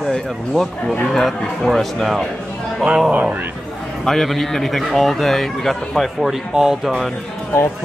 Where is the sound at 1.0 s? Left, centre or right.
Centre.